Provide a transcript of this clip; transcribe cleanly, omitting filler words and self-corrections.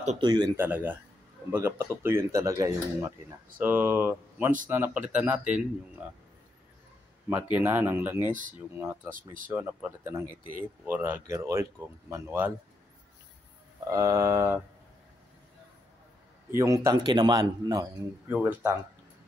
Tutuyuin talaga. Kumbaga patutuyuin talaga yung makina. So once na napalitan natin yung makina ng langis, yung transmission, napalitan ng ATF or gear oil kung manual. Yung tangke naman, no, yung fuel tank.